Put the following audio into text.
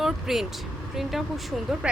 প্রিন্টটাও খুব সুন্দর।